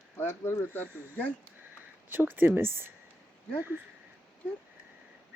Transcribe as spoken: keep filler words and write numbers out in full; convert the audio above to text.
Ayakları bile tertemiz. Gel. Çok temiz. Gel kuzum. Gel.